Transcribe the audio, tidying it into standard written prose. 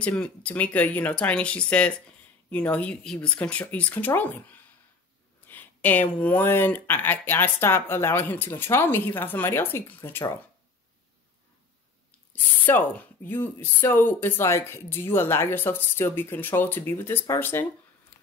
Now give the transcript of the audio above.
Tamika, you know, Tiny, she says, you know, he's controlling. And when I stopped allowing him to control me, he found somebody else he could control. So it's like, do you allow yourself to still be controlled to be with this person?